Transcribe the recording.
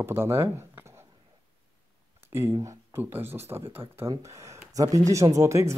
Podane. I tu też zostawię tak ten. Za 50 zł.